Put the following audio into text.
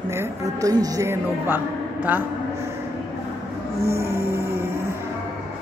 Né? Eu tô em Gênova, tá? E